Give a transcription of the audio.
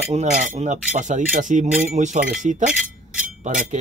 Una pasadita así muy, muy suavecita para que